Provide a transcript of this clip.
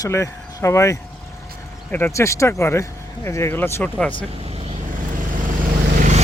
আসলে সবাই এটা চেষ্টা করে, এই যে এগুলো ছোট আছে।